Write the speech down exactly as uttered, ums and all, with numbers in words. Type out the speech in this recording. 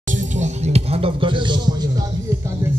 Sur toi. The hand of God is upon your life. Ta vie et ta destinée.